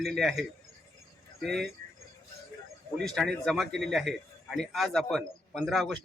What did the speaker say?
आहे ते पोलीस ठाण्यात जमा केलेले आहेत आणि आज आपण 15 ऑगस्ट.